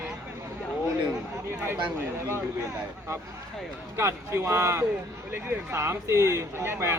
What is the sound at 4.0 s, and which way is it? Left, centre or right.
Speech, right.